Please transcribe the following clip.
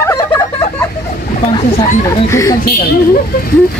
560 भनेर के चल्छ?